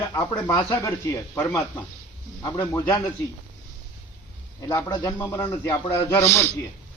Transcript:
આપણે મહાસાગર છીએ પરમાત્મા, આપણે મોજા નથી, એટલે આપણા જન્મ મરણ નથી, આપણે અજર અમર છીએ.